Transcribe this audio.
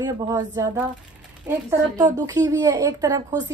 है बहुत ज्यादा। एक तरफ तो दुखी भी है, एक तरफ खुशी।